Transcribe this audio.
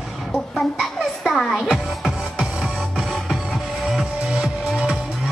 오빤 딱 내 스타일.